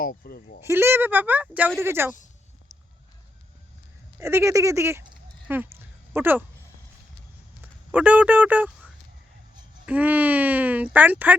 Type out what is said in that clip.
হিলে যাবে বাবা, যাও ওইদিকে যাও, এদিকে এদিকে এদিকে। উঠো উঠো উঠো উঠো। প্যান্ট ফাট।